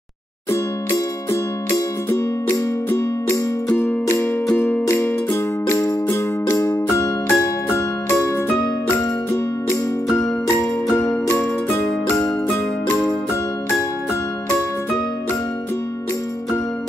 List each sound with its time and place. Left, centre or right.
1.7 s music: left
4.6 s music: centre
10.6 s music: centre; by 13.8 s left